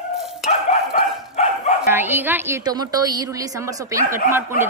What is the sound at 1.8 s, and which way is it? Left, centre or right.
A woman's voice, centre.